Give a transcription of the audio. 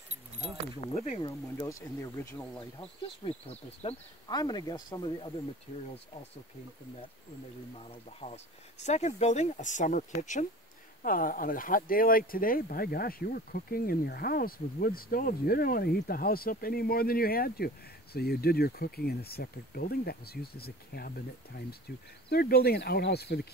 Those are the living room windows in the original lighthouse, just repurposed them. I'm going to guess some of the other materials also came from that when they remodeled the house. Second building, a summer kitchen. On a hot day like today, by gosh, you were cooking in your house with wood stoves. You didn't want to heat the house up any more than you had to. So you did your cooking in a separate building that was used as a cabin at times too. Third building, an outhouse for the